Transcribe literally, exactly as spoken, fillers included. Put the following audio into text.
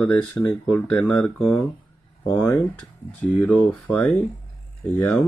Equal to என்ன இருக்கும்? Point zero five M.